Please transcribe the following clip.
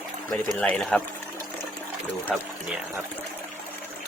ไม่ได้เป็นไรนะครับ ดูครับเนี่ยครับ